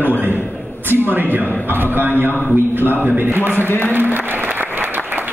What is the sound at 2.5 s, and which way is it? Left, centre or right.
Speech, right.